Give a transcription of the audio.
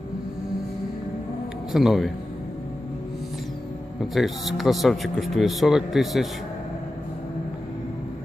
Це нові. Оцей красавчик коштує 40 тисяч.